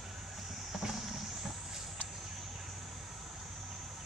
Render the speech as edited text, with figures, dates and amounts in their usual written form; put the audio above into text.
(no speech)